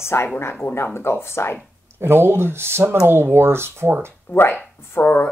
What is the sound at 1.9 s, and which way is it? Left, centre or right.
Speech, right.